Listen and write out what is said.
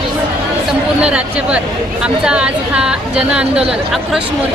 संपूर्ण राज्यभर आमचा आज हा जन आंदोलन आक्रोश मोर्चा.